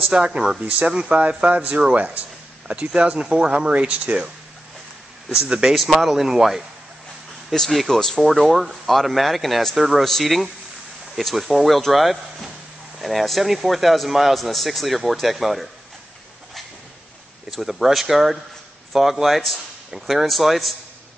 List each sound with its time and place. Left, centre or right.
0.1 s speech: centre
1.4 s speech: right
2.7 s speech: centre
5.5 s speech: centre
7.5 s speech: centre
17.5 s speech: centre